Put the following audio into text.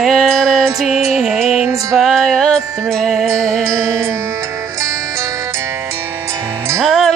Sanity hangs by a thread. I